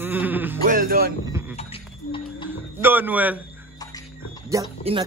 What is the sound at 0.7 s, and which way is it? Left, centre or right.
Music, right.